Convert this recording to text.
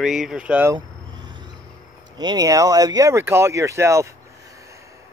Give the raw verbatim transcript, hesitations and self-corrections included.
Degrees or so. Anyhow, have you ever caught yourself